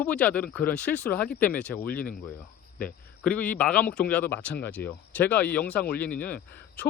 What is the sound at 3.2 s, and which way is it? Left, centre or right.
A man's voice, centre.